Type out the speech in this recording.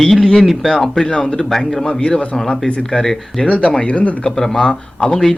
வெயிலேயே நிற்பேன் அப்படிலாம் வந்துட்டு பயங்கரமா வீரவசனம்லாம் பேசியிருக்காரு. ஜெயலலிதா அம்மா இறந்ததுக்கு அப்புறமா அவங்க